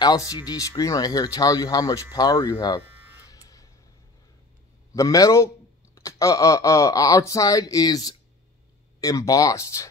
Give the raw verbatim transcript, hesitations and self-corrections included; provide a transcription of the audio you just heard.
L C D screen right here tells you how much power you have. The metal uh, uh, uh, outside is embossed.